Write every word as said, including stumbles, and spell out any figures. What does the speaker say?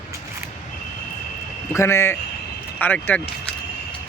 ওখানে আরেকটা।